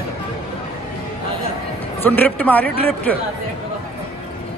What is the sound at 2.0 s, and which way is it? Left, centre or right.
Speech, centre.